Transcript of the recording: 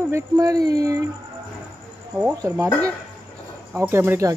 बिकमरी ओ शर्मा रही है, आओ कैमरे के आगे।